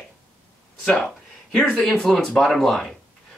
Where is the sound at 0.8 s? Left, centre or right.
Left.